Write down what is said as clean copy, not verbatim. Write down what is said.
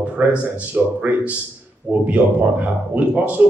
Presence, your grace will be upon her. We also